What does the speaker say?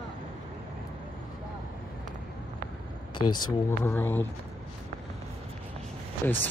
This world is